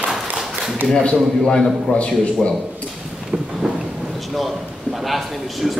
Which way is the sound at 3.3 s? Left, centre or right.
Centre.